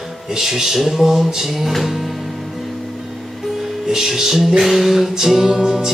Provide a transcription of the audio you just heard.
也许是梦境，也许是你静。